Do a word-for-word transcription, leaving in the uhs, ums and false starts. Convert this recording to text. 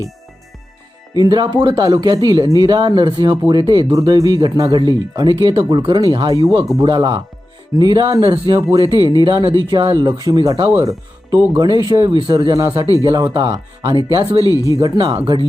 इंद्रापूर तालुक्यातील नीरा नरसिंहपूर येथे दुर्दैवी घटना घडली. अनिकेत कुलकर्णी हा युवक बुडाला. नीरा नरसिंहपूर येथे नीरा नदीच्या लक्ष्मी घाटावर तो गणेश विसर्जनासाठी गेला होता आणि त्याचवेळी ही घटना घडली.